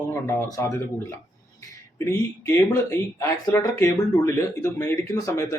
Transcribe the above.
ഉണ്ടാകാൻ സാധ്യത കൂടുതലാണ്. പിന്നെ ഈ കേബിൾ, ഈ ആക്സിലേറ്റർ കേബിളിന്റെ ഉള്ളിൽ ഇത് മേടിക്കുന്ന സമയത്ത്.